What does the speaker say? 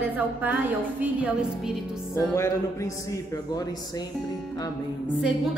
Ao Pai, ao Filho e ao Espírito Santo. Como era no princípio, agora e sempre. Amém. Segunda